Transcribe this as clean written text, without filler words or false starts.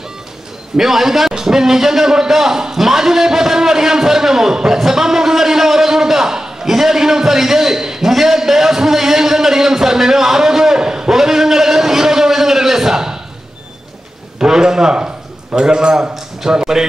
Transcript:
మేము అధికారం మీరు నిజంగా కూడా మాజీలు అయిపోతారని అడిగినాం సార్. మేము సభాముఖంగా అడిగినాం ఆ రోజు కూడా ఇదే అడిగినాం సార్, ఇదే డయాస్ మీద ఇదే విధంగా అడిగినాం సార్. మేము ఆ రోజు ఒక విధంగా అడగలేదు, ఈ రోజు ఒక విధంగా అడగలేదు సార్. దేవుడన్న రగన్న. మరి.